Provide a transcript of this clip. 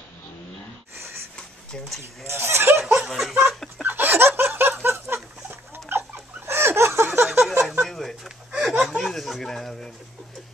Guaranteed. Yeah, thanks, buddy. I knew it. I knew this was gonna happen.